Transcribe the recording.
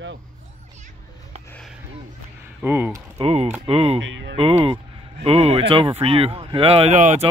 Ooh, ooh, ooh, ooh, ooh, it's over for you. No, no, it's